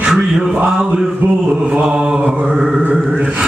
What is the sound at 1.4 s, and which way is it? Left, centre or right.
Mantra, right.